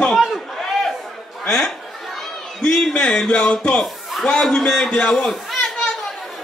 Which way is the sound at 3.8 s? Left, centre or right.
Centre.